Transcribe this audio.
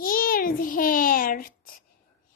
Ears hurt.